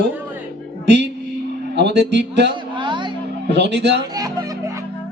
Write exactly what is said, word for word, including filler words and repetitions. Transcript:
দীপ, আমাদের দীপদা, রনিদা।